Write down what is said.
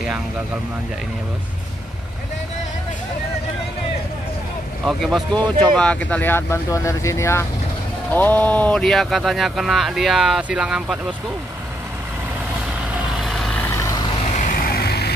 Yang gagal menanjak ini ya bos. Oke bosku, coba kita lihat bantuan dari sini ya. Oh, dia katanya kena dia silang 4 bosku.